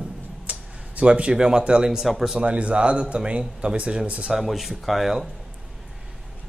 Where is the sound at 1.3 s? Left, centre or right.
Right.